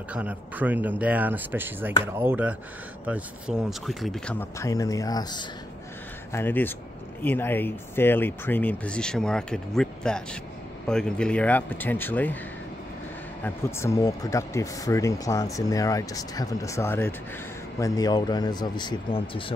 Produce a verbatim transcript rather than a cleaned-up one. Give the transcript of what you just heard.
I kind of pruned them down, especially as they get older. Those thorns quickly become a pain in the ass. And it is in a fairly premium position where I could rip that bougainvillea out potentially and put some more productive fruiting plants in there. I just haven't decided when the old owners obviously have gone through so